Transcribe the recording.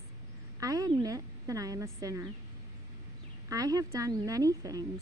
I admit that I am a sinner. I have done many things.